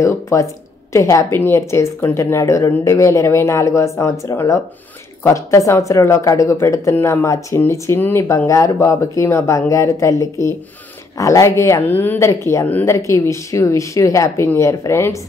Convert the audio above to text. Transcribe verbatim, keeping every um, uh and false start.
First happy new year చేసుకుంటున్నాడు. రెండు వేల ఇరవై నాలుగో సంవత్సరంలో కొత్త సంవత్సరంలోకి అడుగు పెడుతున్న మా చిన్ని చిన్ని బంగారు బాబుకి, మా బంగారు తల్లికి, అలాగే అందరికీ అందరికీ wish you wish you happy new year friends.